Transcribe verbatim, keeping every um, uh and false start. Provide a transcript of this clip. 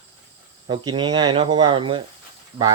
เรากินง่ายๆเนาะเพราะว่าเมื่อบ่าย